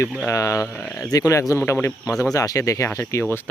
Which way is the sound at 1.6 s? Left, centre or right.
Left.